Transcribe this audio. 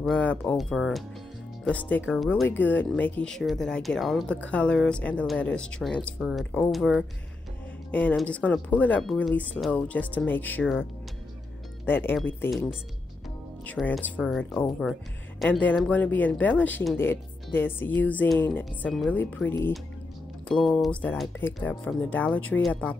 Rub over the sticker really good, making sure that I get all of the colors and the letters transferred over. And I'm just going to pull it up really slow just to make sure that everything's transferred over. And then I'm going to be embellishing this using some really pretty florals that I picked up from the Dollar Tree. I thought